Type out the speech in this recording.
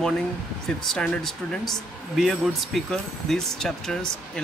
Morning, 5th standard students. Be a good speaker. These chapters.